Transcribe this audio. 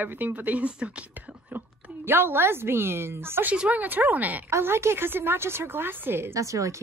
Everything, but they can still keep that little thing. Y'all lesbians. Oh, she's wearing a turtleneck. I like it because it matches her glasses. That's really cute.